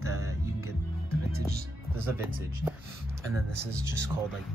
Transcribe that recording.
That you can get the vintage. This is a vintage, and then this is just called like